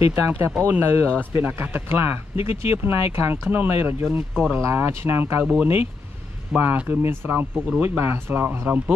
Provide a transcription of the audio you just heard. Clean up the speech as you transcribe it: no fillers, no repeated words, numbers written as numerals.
ទីតាំងផ្ទះប្អូននៅស្ពានអាកាសទឹកថ្លានេះគឺជាផ្នែកខាងក្នុងនៃរថយន្តកូរ៉ូឡាឆ្នាំ94នេះបាទគឺមានស្រោមពុករួចបាទស្រោមពុក។